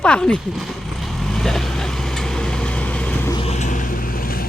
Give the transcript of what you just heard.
เปล่านี่